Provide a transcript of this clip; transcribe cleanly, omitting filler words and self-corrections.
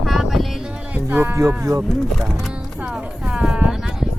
พาไปเรื่อยๆเลย ยวบยวบยวบตา หนึ่งสองสาม